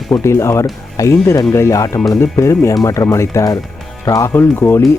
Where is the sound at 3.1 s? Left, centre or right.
Left.